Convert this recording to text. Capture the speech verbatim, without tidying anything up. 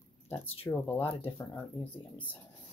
That's true of a lot of different art museums.